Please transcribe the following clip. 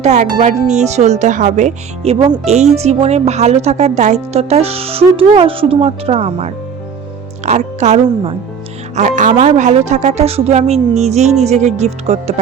একবারই নিয়ে চলতে হবে এবং এই জীবনে ভালো থাকার দায়িত্বটা শুধু আর শুধুমাত্র আমার, আর কারণ নয়। আর আমার ভালো থাকাটা শুধু আমি নিজেই নিজেকে গিফট করতে পারি।